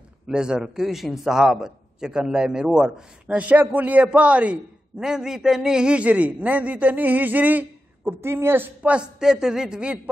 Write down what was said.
Vëllezër, kjo ishin sahabët që kanë lajmëruar në shekulli e pari, 91 hijri, 91 hijri, kuptimi është pas 80 vit.